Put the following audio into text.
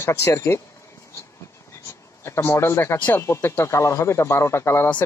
দেখাচ্ছি আর কি, একটা মডেল দেখাচ্ছি, আর প্রত্যেকটা কালার হবে। এটা 12টা কালার আছে।